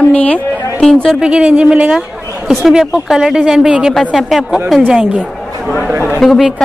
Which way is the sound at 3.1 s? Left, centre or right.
Centre.